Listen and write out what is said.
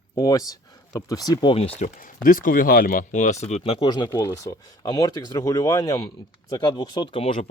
Ось. Тобто всі повністю. Дискові гальма у нас ідуть на кожне колесо. Амортик з регулюванням, така 200 може.